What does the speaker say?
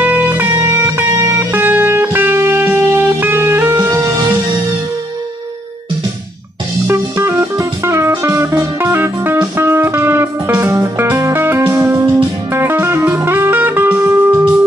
(no speech)